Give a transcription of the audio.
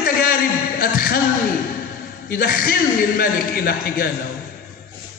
التجارب يدخلني الملك إلى حجاله.